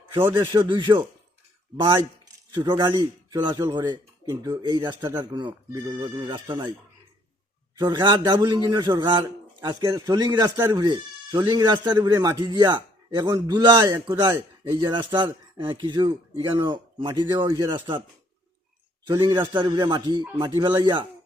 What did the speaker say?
100, 150, 200 bike, ছোটো গাড়ি চলাচল করে, কিন্তু এই রাস্তাটার কোনো বিকল্প কোনো রাস্তা নাই। সরকার, ডাবল ইঞ্জিনের সরকার, আজকে সলিং রাস্তার উপরে মাটি দিয়া এখন দুলায় এক কথায় এই যে রাস্তার কিছু এখানে মাটি দেওয়া হয়েছে রাস্তার, সলিং রাস্তার উপরে মাটি ফেলাইয়া।